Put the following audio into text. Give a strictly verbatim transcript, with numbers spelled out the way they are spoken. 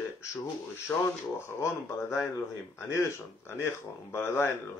שהוא ראשון והוא אחרון ומבלעדי אין אלוהים. אני ראשון, אני אחרון ומבלעדי אין אלוהים.